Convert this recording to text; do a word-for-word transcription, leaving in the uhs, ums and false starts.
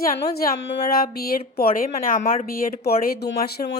জানো যে আমরা বিয়ের পরে, মানে আমার বিয়ের পরে দু মাসের মধ্যে।